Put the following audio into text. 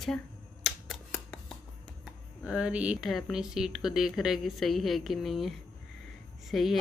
अच्छा, और ये है अपनी सीट को देख रहा है कि सही है कि नहीं है, सही है।